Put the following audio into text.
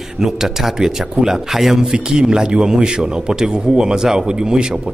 Nukta 3 ya chakula hayamfikii mlaji wa mwisho, na upotevu huu wa mazao hujumuisha.